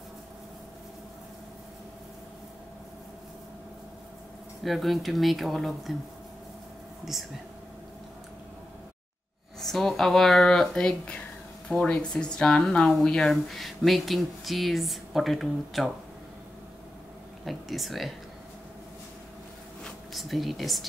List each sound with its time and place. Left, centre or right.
4.6 s speech: centre
9.6 s speech: centre
17.5 s speech: centre
19.8 s a sound: centre